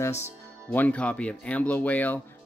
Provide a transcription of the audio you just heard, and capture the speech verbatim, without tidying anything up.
One copy of Amblo Whale.